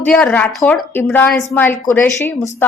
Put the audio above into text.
Rathod, Imran Ismail Qureshi,